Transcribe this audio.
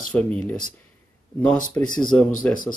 Famílias. Nós precisamos dessas.